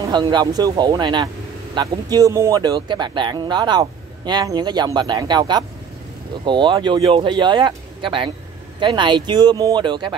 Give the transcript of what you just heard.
Thần rồng sư phụ này nè là cũng chưa mua được cái bạc đạn đó đâu nha, những cái dòng bạc đạn cao cấp của Yoyo thế giới á các bạn, cái này chưa mua được các bạn.